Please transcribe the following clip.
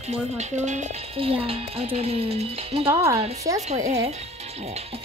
More popular? Yeah, I'll do name. Oh my god, she has white hair. Okay.